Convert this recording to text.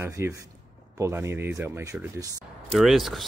If you've pulled any of these out, make sure to just... There is